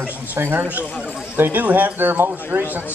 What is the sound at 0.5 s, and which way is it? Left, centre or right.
Speech, right.